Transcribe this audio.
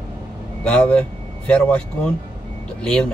Wie woaren wieda wajch gonen. Daut Läwen